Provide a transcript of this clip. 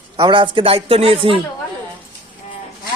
আমরা আজকে দায়িত্ব নিয়েছি।